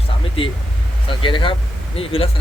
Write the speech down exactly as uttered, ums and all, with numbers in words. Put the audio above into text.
สามมิติ สังเกตนะครับ นี่คือลักษณะ